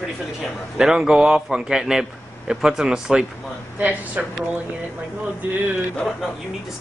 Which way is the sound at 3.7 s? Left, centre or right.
Right.